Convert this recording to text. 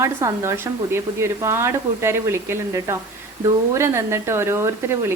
സന്തോഷം. പുതിയ പുതിയ ഒരുപാട് കൂട്ടുകാർ വിളിക്കലുണ്ട് കേട്ടോ. ദൂരെ നിന്നിട്ട് ഓരോരുത്തർ.